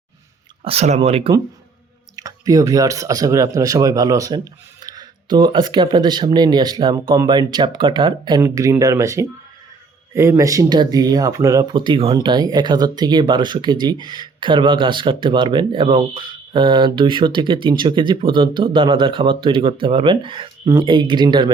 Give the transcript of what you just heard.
আসসালামু আলাইকুম প্রিয় ভিউয়ার্স, আশা করি আপনারা সবাই ভালো আছেন। তো আজকে আপনাদের সামনে নিয়ে আসলাম combined chaff cutter and grinder machine. এই মেশিনটা দিয়ে আপনারা প্রতি ঘন্টায় 1000 থেকে 1200 কেজি খ্যার বা ঘাস কাটতে পারবেন এবং 200 থেকে 300 কেজি পর্যন্ত দানাদার খাবার তৈরি করতে পারবেন এই গ্রিন্ডার।